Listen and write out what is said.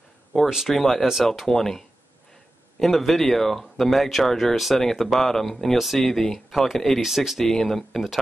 or a Streamlight SL20. In the video, the mag charger is setting at the bottom, and you'll see the Pelican 8060 in the